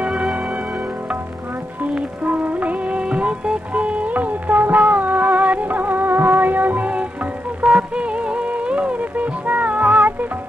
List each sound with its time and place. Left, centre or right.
0.1 s music: centre
2.0 s music: right